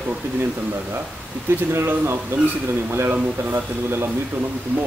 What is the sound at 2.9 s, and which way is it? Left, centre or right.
Speech, right.